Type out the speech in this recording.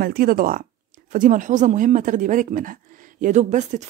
عملتيه ده ضاع. فدي ملحوظة مهمة تاخدي بالك منها. يا دوب بس.